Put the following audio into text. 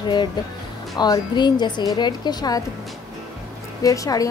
Red और green, जैसे red के साथ रेड साड़ियों।